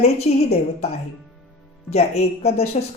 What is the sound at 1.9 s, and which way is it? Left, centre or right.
Speech, left.